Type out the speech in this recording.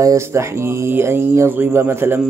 يستحيي أن يضرب مثلا.